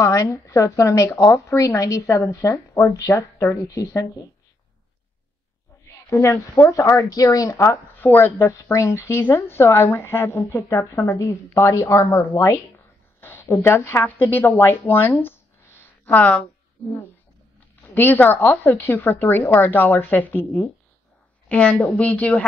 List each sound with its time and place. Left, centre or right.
0.1 s speech: left
5.9 s a woman's voice: left
7.9 s speech: left
12.7 s a sound: left
14.0 s speech: left
16.2 s a woman's voice: centre
17.9 s a woman's voice: left